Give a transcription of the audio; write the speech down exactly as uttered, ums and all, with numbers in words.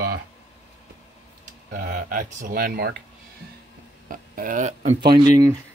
Uh, uh, act as a landmark. Uh, I'm finding